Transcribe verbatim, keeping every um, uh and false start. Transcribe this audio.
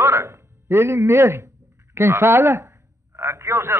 Ele mesmo. Quem ah, fala? Aqui é o Zé.